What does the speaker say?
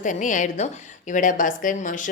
തന്നെയായിരുന്നു ഇവിടെ ഭാസ്കരൻ മാഷും.